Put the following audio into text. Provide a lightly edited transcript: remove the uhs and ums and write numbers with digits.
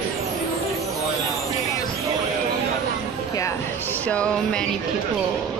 Yeah, so many people.